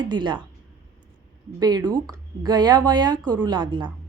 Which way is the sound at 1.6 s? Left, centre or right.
Centre.